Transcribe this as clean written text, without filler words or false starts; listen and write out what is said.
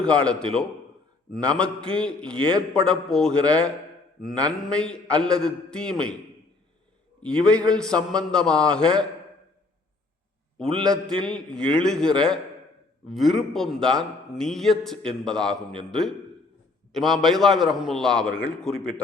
எதிர்காலத்திலோ நமக்கு ஏற்பட போகிற நன்மை அல்லது தீமை இவைகள் சம்பந்தமாக உள்ளத்தில் எழுகிற விருப்பம்தான் நிய்யத் என்பதாகும் என்று இமாம் பைதாவி ரஹ்மத்துல்லாஹி அவர்கள் குறிப்பிட்ட.